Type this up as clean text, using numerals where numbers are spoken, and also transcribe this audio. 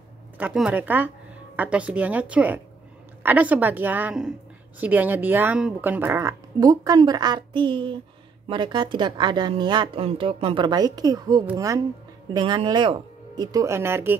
Tapi mereka atau si dianya cuek. Ada sebagian si dianya diam, bukan berarti mereka tidak ada niat untuk memperbaiki hubungan dengan Leo. Itu energi.